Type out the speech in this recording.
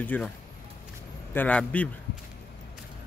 Dieu, non. Dans la Bible.